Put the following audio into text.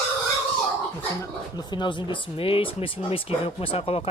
No finalzinho desse mês, comecinho do mês que vem, eu vou começar a colocar.